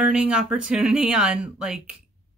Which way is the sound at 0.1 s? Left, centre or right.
Centre.